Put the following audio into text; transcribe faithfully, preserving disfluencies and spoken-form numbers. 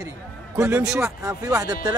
كله يمشي؟ في واحدة.